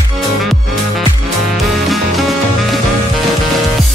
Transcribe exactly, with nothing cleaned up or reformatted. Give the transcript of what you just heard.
(no speech)